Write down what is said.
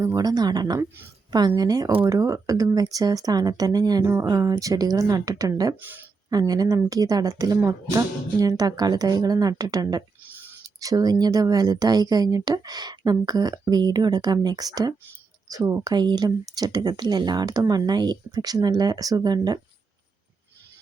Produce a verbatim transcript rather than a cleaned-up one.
കൂടെ നടണം. അപ്പം അങ്ങനെ ഓരോ ഇതും വെച്ച സ്ഥാനത്ത് തന്നെ ഞാൻ ചെടികൾ നട്ടിട്ടുണ്ട്. അങ്ങനെ നമുക്ക് ഈ തടത്തിൽ മൊത്തം ഞാൻ തക്കാളി തൈകൾ നട്ടിട്ടുണ്ട്. സോ ഇനി അത് വലുതായി കഴിഞ്ഞിട്ട് നമുക്ക് വീഡിയോ എടുക്കാം നെക്സ്റ്റ്. സോ കയ്യിലും ചട്ടുകത്തിലും എല്ലായിടത്തും മണ്ണായി, പക്ഷെ നല്ല സുഖമുണ്ട്.